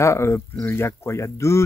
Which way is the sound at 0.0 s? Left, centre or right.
Left.